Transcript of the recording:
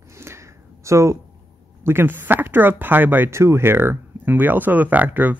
So we can factor out pi by 2 here, and we also have a factor of